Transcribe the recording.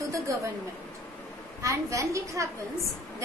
To the government. And when it happens,